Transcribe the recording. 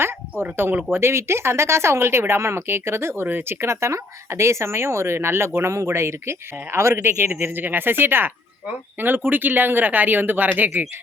ஒருத்தவங்களுக்கு உதவிட்டு அந்த காசை அவங்கள்ட்ட விடாமல் நம்ம கேட்குறது ஒரு சிக்கனத்தனம், அதே சமயம் ஒரு நல்ல குணமும் கூட இருக்குது. அவர்கிட்டே கேட்டு தெரிஞ்சுக்கோங்க. சசியட்டா, எங்களுக்கு குடிக்கலங்கிற காரியம் வந்து பரஜேக்கு.